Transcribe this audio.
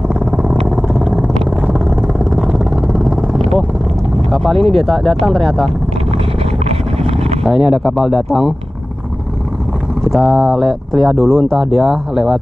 Oh, kapal ini dia datang ternyata. Nah, ini ada kapal datang. Kita lihat dulu entah dia lewat.